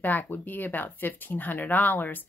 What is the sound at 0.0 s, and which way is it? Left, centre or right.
Speech, left.